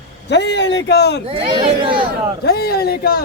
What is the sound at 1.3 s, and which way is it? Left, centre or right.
Speech, right.